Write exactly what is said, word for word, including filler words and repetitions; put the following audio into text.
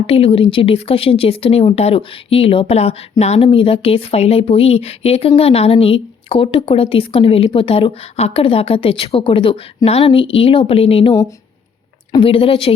పార్టీల గురించి డిస్కషన్ చేస్తూనే ఉంటారు. ఈ లోపల నాన్న మీద కేసు ఫైల్ అయిపోయి ఏకంగా నాన్నని కోర్టుకు కూడా తీసుకొని వెళ్ళిపోతారు. అక్కడ దాకా తెచ్చుకోకూడదు. నాన్నని ఈ లోపలే నేను విడుదల చేయాలి.